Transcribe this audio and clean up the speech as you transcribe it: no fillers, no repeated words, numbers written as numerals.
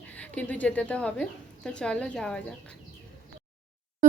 কিন্তু যেতে তো হবে। তো চলো যাওয়া যাক।